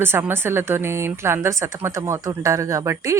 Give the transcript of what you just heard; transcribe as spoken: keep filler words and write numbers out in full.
సమస్యలతోని ఇంట్లో అందరూ సతమతం అవుతుంటారు కాబట్టి.